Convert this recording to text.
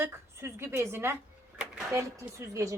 Süzgü bezine, delikli süzgecine.